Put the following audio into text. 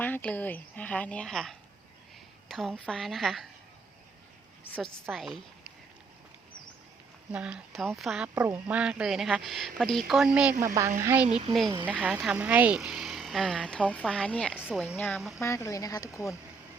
มากเลยนะคะเนี่ยค่ะ ท้องฟ้านะคะ สดใส นะท้องฟ้าโปร่งมากเลยนะคะ พอดีก้อนเมฆมาบังให้นิดหนึ่งนะคะทำให้ ท้องฟ้าเนี่ยสวยงามมากๆเลยนะคะ ทุกคน